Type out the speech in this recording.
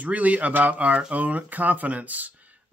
Really about our own confidence.